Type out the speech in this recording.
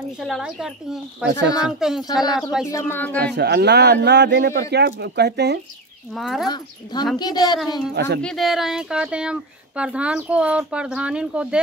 से लड़ाई करती हैं, पैसा मांगते हैं, 6 लाख पैसा मांगे। अच्छा, ना देने पर क्या कहते हैं? मारा धमकी दे रहे हैं। धमकी दे रहे हैं, कहते हैं हम प्रधान को और प्रधानिन को दे।